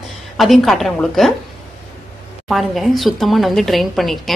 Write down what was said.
அதையும் காட்டுறேன் உங்களுக்கு. பாருங்க, சுத்தமாக நான் வந்து ட்ரைன் பண்ணியிருக்கேன்.